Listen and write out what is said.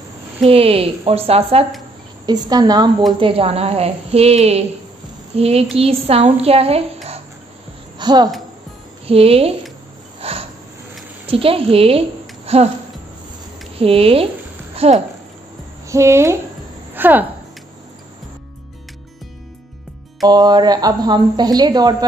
हे, और साथ साथ इसका नाम बोलते जाना है। हे, हे की साउंड क्या है? ह, हे, ठीक है, हे ह, हे ह, हे ह। और अब हम पहले डॉट पर।